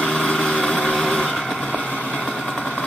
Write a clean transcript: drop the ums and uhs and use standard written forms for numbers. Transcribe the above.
(no speech)